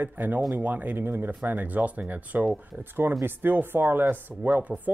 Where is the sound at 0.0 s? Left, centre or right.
Right.